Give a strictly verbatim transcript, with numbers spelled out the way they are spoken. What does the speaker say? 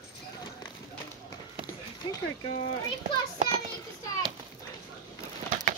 I think I got... Three plus seven equals ten.